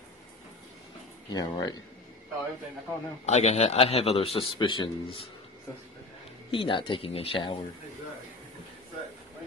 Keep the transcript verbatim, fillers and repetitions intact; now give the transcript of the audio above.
Yeah, right. Oh, everything back on now. I got. I have other suspicions. He not taking a shower. Hey, Zach. Zach.